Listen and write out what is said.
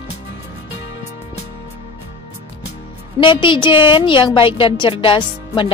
Netizen yang baik dan cerdas.